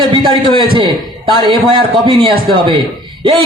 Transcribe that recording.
বিতাড়িত হয়েছে, তার এফআইআর কপি নিয়ে আসতে হবে। এই।